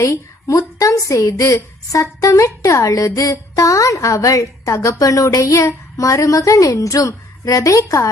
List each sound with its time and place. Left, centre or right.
0.0 s a woman's voice: left